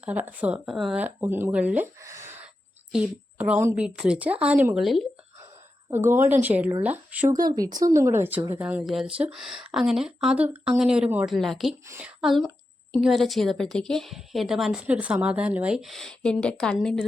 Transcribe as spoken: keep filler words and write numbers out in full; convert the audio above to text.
മുകളിൽ ഈ round beads വെച്ച് അതിന് മുകളിൽ ഗോൾഡൻ ഷെയ്ഡിലുള്ള ഷുഗർ ബീഡ്സ് ഒന്നും കൂടെ വെച്ച് കൊടുക്കാമെന്ന് വിചാരിച്ചു. അങ്ങനെ അത് അങ്ങനെ ഒരു മോഡലിലാക്കി. അതും ഇങ്ങനെ ചെയ്തപ്പോഴത്തേക്ക് എന്റെ മനസ്സിനൊരു സമാധാനമായി, എന്റെ കണ്ണിനൊരു.